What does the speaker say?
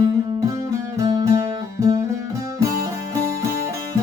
(no speech)